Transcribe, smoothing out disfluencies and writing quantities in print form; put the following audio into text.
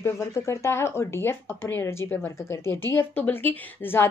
पे वर्क करता है और डीएफ अपनी एनर्जी पे वर्क करती है। डीएफ तो बल्कि ज़्यादा।